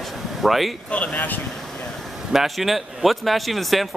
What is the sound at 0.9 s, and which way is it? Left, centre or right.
Speech, left.